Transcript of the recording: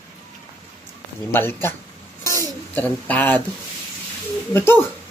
Animal ka. Tarantado. Ba to?